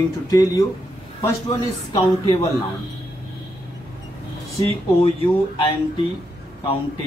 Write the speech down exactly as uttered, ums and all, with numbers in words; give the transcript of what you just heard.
To tell you. First one is countable noun. C O U N T, countable.